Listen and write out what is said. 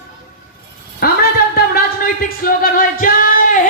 আমরা জানতাম রাজনৈতিক স্লোগান হয় জয়।